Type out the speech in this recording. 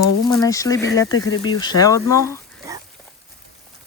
Знову ми знайшли біля тих грибів ще одного.